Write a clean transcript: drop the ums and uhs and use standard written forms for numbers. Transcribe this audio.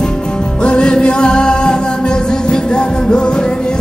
Well, if you are the message down the road and you